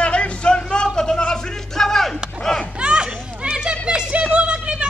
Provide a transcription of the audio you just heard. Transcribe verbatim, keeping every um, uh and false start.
Arrive seulement quand on aura fini le travail. Ah, dépêchez-vous, votre.